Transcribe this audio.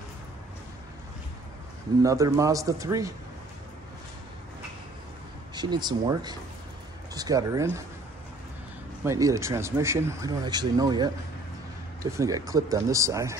Another Mazda 3. She needs some work. Just got her in. Might need a transmission. We don't actually know yet. Definitely got clipped on this side.